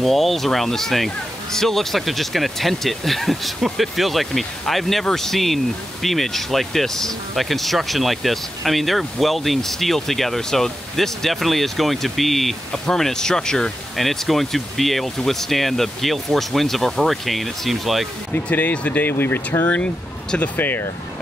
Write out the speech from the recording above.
Walls around this thing. Still looks like they're just gonna tent it. That's what it feels like to me. I've never seen beamage like this, like construction like this. I mean, they're welding steel together, so this definitely is going to be a permanent structure, and it's going to be able to withstand the gale force winds of a hurricane, it seems like. I think today's the day we return to the fair.